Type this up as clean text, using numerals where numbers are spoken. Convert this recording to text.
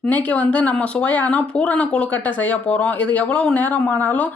இன்றைக்கி வந்து நம்ம சுவையான பூரண கொழுக்கட்டை செய்ய போகிறோம். இது எவ்வளவு நேரமானாலும்.